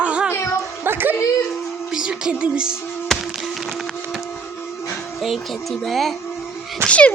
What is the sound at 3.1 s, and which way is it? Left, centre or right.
Music, centre.